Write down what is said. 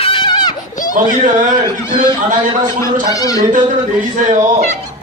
거기를 밑으로 바닥에다 손으로 자꾸 내려들어 내리세요.